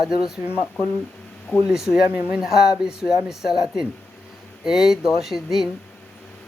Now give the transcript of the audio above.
কুল্লি সুয়ামি মিনহা বি সুয়ামি সালাতিন, এই 10 দিন।